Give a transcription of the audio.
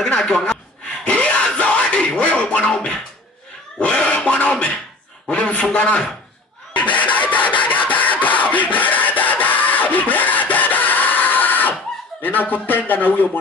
Lakini akiwa hiyo zawadi, wewe mwanaume ulimfunga nayo, ninaitenga nyota yako, ninaitenga, ninatenga, ninakutenga na huyo.